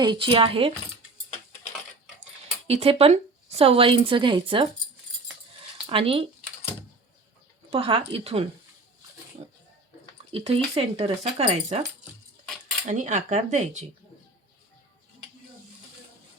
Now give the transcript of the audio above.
घ्यायची आहे. इथे पण 1.25 इंच घ्यायचं आणि पहा इथून इथंही सेंटर असा करायचा आणि आकार द्यायचे.